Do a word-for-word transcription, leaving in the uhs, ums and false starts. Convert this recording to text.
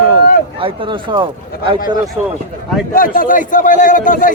I তেরোশো, I তেরোশো, I তেরোশো।